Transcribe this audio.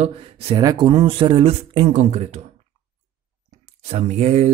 Se hará con un ser de luz en concreto. San Miguel,